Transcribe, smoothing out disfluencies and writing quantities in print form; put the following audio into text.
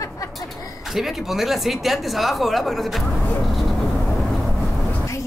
Sí, había que ponerle aceite antes abajo, ¿verdad? Para que no se... Ay,